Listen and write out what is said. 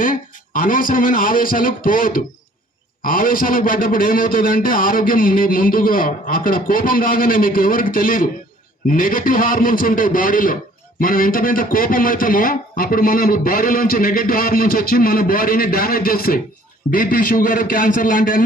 అనవసరమైన ఆవేశాలకు పోవద్దు. ఆవేశాలకు పడ్డప్పుడు ఏమవుతుందంటే ఆరోగ్యం మీ ముందుగా అక్కడ కోపం రాగానే మీకు ఎవరికి తెలియదు, నెగటివ్ హార్మోన్స్ ఉంటాయి బాడీలో. మనం ఎంత పెద్ద కోపం అవుతామో అప్పుడు మన బాడీలోంచి నెగటివ్ హార్మోన్స్ వచ్చి మన బాడీని డ్యామేజ్ చేస్తాయి. BP, sugar, cancer లాంటి.